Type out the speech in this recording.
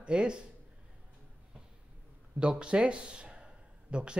Es Doxés.